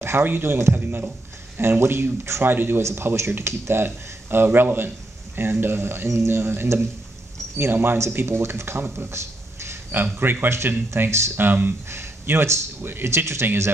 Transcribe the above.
How are you doing with heavy metal? And what do you try to do as a publisher to keep that relevant and in the minds of people looking for comic books? Great question. Thanks. You know, it's interesting is that.